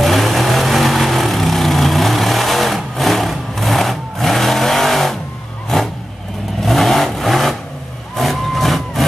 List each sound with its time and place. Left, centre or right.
0.0 s vehicle: centre